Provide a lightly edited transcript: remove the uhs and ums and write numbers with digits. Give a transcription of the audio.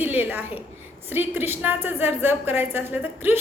दिलेलं आहे. श्रीकृष्णाचं जर जप करायचं असलं तर.